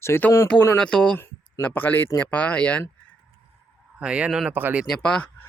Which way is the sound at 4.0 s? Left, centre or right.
Centre.